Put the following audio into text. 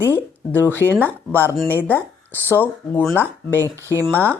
ദ്രുഹിണ വർണ്ണിത സ്വഗുണ മഹിമ.